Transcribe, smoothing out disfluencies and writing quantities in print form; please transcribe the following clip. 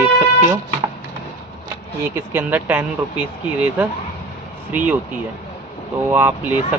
देख सकते हो, एक इसके अंदर 10 रुपीज़ की इरेज़र फ्री होती है, तो आप ले सकते।